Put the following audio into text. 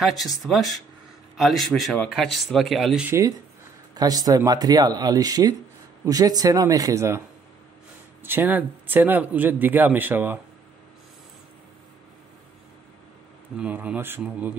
Качестваш алиш мешава. Качество ки алиш шид, качествои материал алиш шид, уже цена мехеза. Цена уже дига мешава. Марҳамат, шумо.